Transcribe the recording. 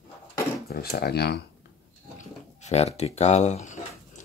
Kerusakannya vertikal.